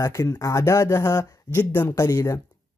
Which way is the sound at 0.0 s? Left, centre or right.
Left.